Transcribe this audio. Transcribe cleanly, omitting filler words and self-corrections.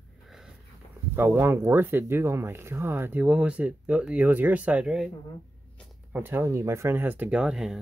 Got one worth it, dude. Oh my god, dude. What was it? It was your side, right? Mm-hmm. I'm telling you, my friend has the god hand.